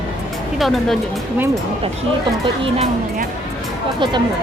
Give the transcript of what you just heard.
ที่เราเดินเดินๆอยู่นี่คือไม่หมุนแต่ที่ตรงเก้าอี้นั่งตรงเนี้ย ก็คือจะหมุน